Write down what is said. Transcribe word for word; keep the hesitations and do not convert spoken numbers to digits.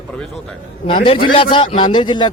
प्रवेश होत आहे. नांदेड जिल्ह्याचा नांदेड जिल्ह्याचा.